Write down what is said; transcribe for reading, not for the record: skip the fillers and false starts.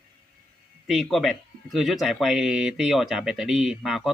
ที่ขั้วแบตคือชุดสายไฟที่ออกจากแบตเตอรี่มาข้อ